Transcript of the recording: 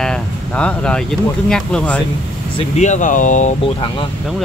Đó, rồi dính cứng ngắc luôn rồi. Dính đĩa vào bồ thắng rồi. Đúng.